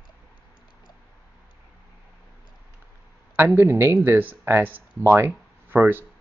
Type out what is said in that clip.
I'm going to name this as my first